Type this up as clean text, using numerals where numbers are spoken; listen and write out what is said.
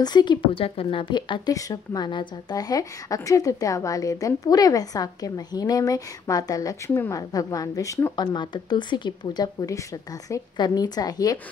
तुलसी की पूजा करना भी अति शुभ माना जाता है। अक्षय तृतीया वाले दिन पूरे वैशाख के महीने में माता लक्ष्मी, भगवान विष्णु और माता तुलसी की पूजा पूरी श्रद्धा से करनी चाहिए।